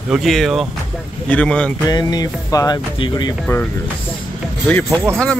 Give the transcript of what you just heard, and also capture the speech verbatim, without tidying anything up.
여기에요. 이름은 twenty-five degree Burgers. 여기 버거 하나.